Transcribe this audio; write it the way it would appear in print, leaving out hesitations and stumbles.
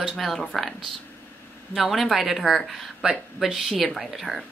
To my little friend. No one invited her, but she invited her.